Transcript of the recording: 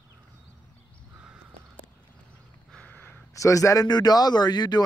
So is that a new dog or are you doing?